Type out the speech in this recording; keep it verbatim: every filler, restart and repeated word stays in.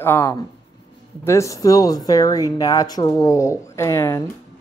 Um, this feels very natural and